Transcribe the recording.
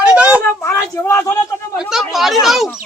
મારા જેવડા છો ને તમે મને તો પાડી દઉં.